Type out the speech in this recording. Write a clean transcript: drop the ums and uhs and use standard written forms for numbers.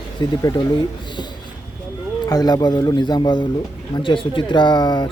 సిద్దిపేట వాళ్ళు, ఆదిలాబాద్ వాళ్ళు, నిజామాబాద్ వాళ్ళు మంచిగా సుచిత్ర.